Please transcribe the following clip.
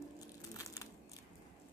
(no speech)